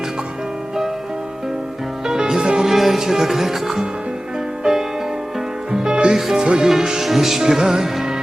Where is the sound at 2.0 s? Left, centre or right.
Centre.